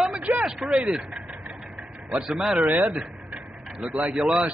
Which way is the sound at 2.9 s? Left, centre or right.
Right.